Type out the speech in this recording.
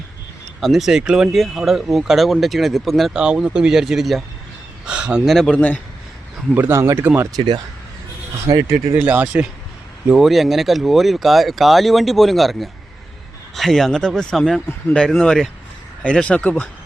അന്ന് സൈക്കിൾ വണ്ടി അവിടെ കട കൊണ്ടുവച്ചിരിക്കണത്. ഇതിപ്പോൾ ഇങ്ങനെ താവുന്നൊക്കെ വിചാരിച്ചിട്ടില്ല. അങ്ങനെ ഇവിടുന്ന് അങ്ങോട്ടേക്ക് മറിച്ചിടുക. അങ്ങനെ ഇട്ടിട്ടിട്ട് ലാസ്റ്റ് ലോറി എങ്ങനെയൊക്കെ ലോറി കാലി വണ്ടി പോലും കറങ്ങുക. അയ്യ, അങ്ങനത്തെ ഒക്കെ സമയം ഉണ്ടായിരുന്നു പറയാം. അതിന് ശേഷമൊക്കെ.